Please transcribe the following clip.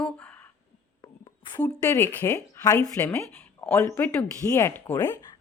ফুটতে রেখে হাই ফ্লেমে অল্প একটু ঘি অ্যাড করে।